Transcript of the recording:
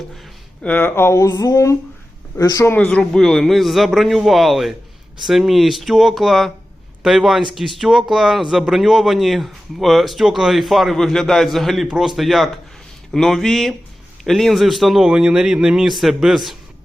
Aozoom. Що ми зробили? Ми забронювали самі стекла, тайванські стекла, заброньовані. Стекла і фари виглядають взагалі просто як нові. Лінзи встановлені на рідне місце без.